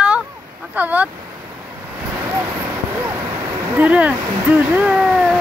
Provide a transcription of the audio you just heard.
Makabot. Dura, dura.